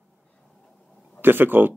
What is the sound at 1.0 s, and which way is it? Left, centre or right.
Speech, right.